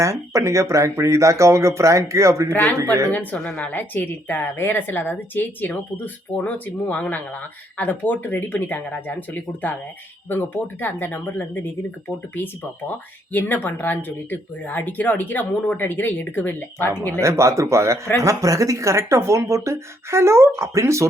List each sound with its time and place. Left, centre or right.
0.0 s speech: right
3.1 s speech: left
3.4 s a woman's voice: centre
3.7 s speech: left
17.1 s speech: right